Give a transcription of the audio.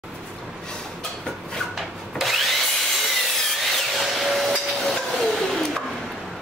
(no speech)